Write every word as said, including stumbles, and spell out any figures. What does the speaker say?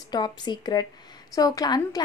Top secret. So.